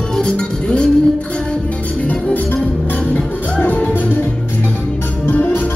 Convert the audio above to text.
Des mitraillettes.